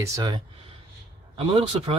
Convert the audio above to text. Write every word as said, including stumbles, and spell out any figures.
So I'm a little surprised.